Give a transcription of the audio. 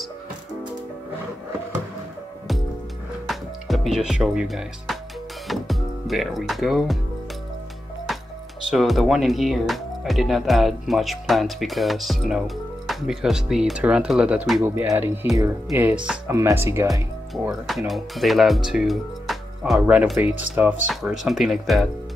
Let me just show you guys. There we go. So the one in here, I did not add much plants because, you know, because the tarantula that we will be adding here is a messy guy, or, you know, they love to renovate stuffs or something like that.